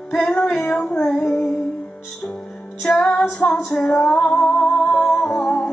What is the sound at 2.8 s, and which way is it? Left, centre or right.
Music, centre.